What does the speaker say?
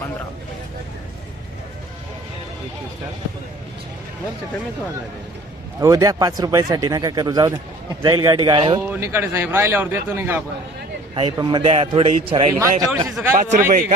15. वर्ष कमीच होणार आहे. हो, द्या, 5 रुपयासाठी नका करू, जाऊ द्या, जाईल गाडी गाड्यावर. हो निकाडे साहेब, राहिल्यावर देतो नाही का आपण? आहे, पण मग द्या, थोडे इच्छा राहील. मागच्या वर्षीचं काय 5 रुपये. माहिती?